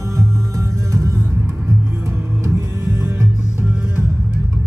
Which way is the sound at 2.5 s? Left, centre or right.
Right.